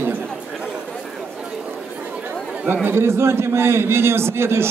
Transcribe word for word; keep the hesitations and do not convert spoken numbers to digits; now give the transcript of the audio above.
Так, на горизонте мы видим следующий.